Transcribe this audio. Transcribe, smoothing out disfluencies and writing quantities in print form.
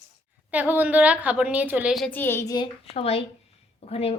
দেখো বন্ধুরা, খাবার নিয়ে চলে এসেছি। এই যে সবাই ওখানে।